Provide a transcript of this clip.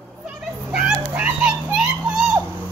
So they stop telling people.